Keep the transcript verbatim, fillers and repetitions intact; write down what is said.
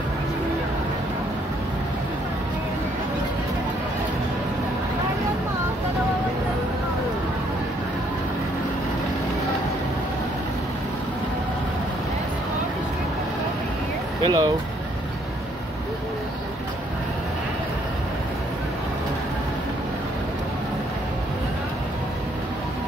Hello.